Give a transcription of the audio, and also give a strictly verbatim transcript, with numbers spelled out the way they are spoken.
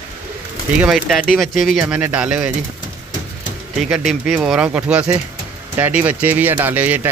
ठीक है भाई, टैडी बच्चे भी है मैंने डाले हुए जी। ठीक है, डिम्पी बोल रहा हूँ कठुआ से, टैडी बच्चे भी है डाले हुए।